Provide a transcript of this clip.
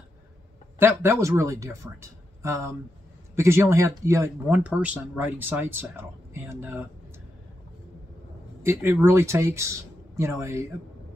That was really different because you had one person riding Sidesaddle, and it really takes, you know, a